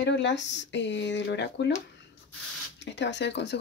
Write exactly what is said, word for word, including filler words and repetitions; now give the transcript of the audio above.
Primero las eh, del oráculo. Este va a ser el consejo.